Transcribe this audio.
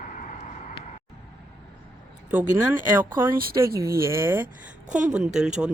여기는 에어컨 실외기 위에 콩분들.